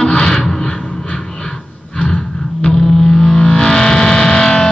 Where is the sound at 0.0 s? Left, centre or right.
Left.